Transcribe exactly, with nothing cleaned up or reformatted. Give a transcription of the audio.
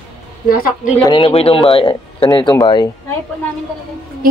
Nasakdo lang. Kanino po itong bahay? Kanino itong bahay? Kaya po namin talaga.